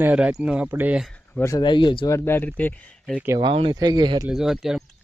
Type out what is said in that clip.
રાતનો આપણે વરસાદ આવી ગયો જોરદાર રીતે, એટલે કે વાવણી થઈ ગઈ છે. એટલે જો અત્યારે.